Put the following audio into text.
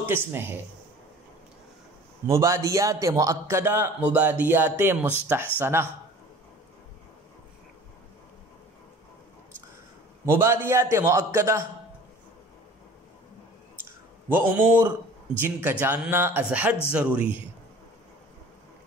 किस्में है, मुबादियात मुअक्कदा, मुबादियात मुस्तहसना। मुबादियात मुअक्कदा वो उमूर जिनका जानना अज़हद ज़रूरी है।